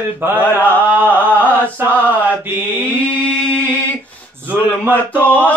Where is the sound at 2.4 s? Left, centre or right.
Right.